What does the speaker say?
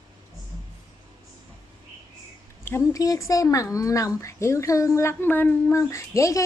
Thắm thiết sẽ mặn nồng, yêu thương lắm mênh mông. Vậy thì.